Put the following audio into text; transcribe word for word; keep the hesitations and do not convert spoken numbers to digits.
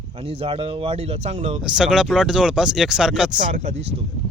आणि झाड वाढीला चांगलं. सगळा प्लॉट जवळपास एकसारखाच. सारखा दिसतो.